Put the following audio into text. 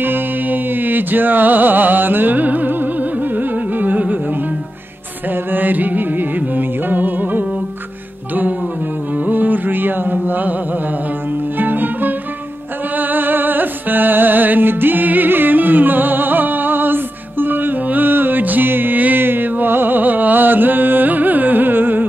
Canım, severim yoktur yalanım. Efendim nazlı civanım.